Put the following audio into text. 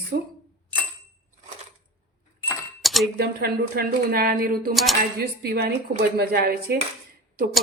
એકદમ ઠંડુ ઠંડુ ઉનાળાની ઋતુમાં આ જ્યુસ પીવાની ખૂબ જ મજા આવે છે. તો.